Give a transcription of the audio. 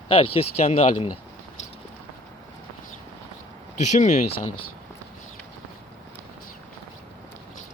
Herkes kendi halinde. Düşünmüyor insanlar.